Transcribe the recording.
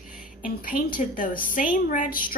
and painted those same red stripes.